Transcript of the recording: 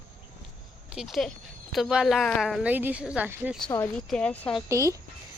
तिथे तुम्हाला नाही दिसत असेल, सॉरी त्यासाठी.